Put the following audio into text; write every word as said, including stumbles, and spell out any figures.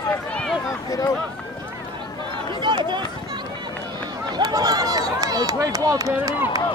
Get out. You got it, Hey, great ball, Kennedy.